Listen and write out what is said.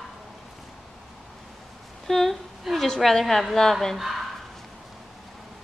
Huh? You just rather have lovin'.